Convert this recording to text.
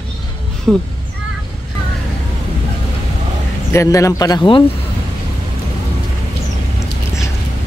Ganda ng panahon.